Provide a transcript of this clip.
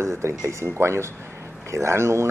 De 35 años que dan un